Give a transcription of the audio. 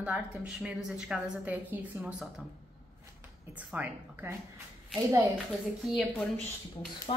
Andar, temos meia dúzia de escadas até aqui acima ao sótão. It's fine, ok? A ideia depois aqui é pormos tipo um sofá.